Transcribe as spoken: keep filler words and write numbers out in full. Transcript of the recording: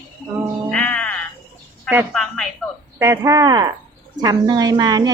อ๋อ อ่าขนมปังใหม่สด แต่ถ้าฉ่ำเนยมาเนี่ย